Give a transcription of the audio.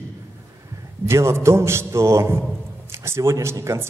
Дело в том, что сегодняшний концерт